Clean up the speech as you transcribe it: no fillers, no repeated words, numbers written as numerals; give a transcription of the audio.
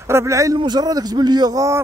راه بالعين المجردة كتبان لي غار.